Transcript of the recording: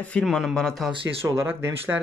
Firmanın bana tavsiyesi olarak demişler.